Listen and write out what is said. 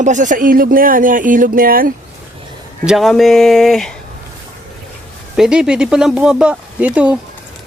Basta sa ilog na yan, yung ilog na yan. Diyan kami. Pwede palang bumaba. Dito.